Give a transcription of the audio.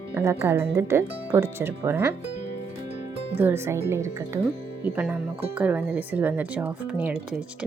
நல்லா கலந்துட்டு பொரிச்சிட போகிறேன். இது ஒரு சைடில் இருக்கட்டும். இப்போ நம்ம குக்கர் வந்து விசில் வந்துடுச்சு, ஆஃப் பண்ணி எடுத்து வச்சுட்டு.